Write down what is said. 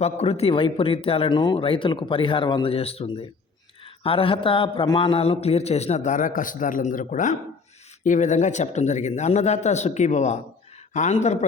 ప్రకృతి వైపరీత్యాలను రైతులకు పరిహారం అందజేస్తుంది. అర్హత ప్రమాణాలను క్లియర్ చేసిన దరఖాస్తుదారులందరూ కూడా ఈ విధంగా చెప్పడం జరిగింది. అన్నదాత సుఖీభవ. ఆంధ్రప్రదేశ్.